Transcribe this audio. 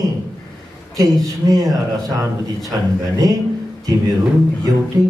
केही स्नेह र सहानुभूति छन् भने तिमीहरू एउटै।